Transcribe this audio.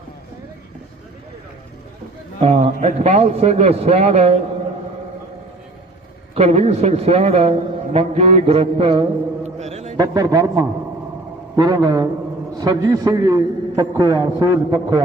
Iqbal Singh Siar, Kulveer Singh Siar, Mangi group, Babbar Verma, اوہناں دا سرجیت سنگھ جی پکھووال، سورج پکھووال۔